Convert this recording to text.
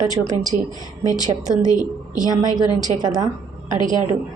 చూపించి, మీరు చెప్తుంది ఈ అమ్మాయి గురించే కదా అడిగాడు.